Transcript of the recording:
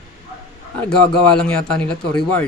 Ah, gawa-gawa lang yata nila to. Reward.